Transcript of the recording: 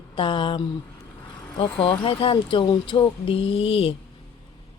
ตาม ก็ขอให้ท่านจงโชคดี